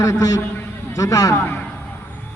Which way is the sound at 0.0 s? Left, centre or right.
Left.